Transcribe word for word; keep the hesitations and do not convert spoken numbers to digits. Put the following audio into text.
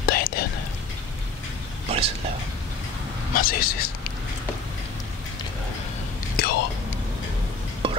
大変だよね。無理すんなよ。マセイスです。今日は。ブラ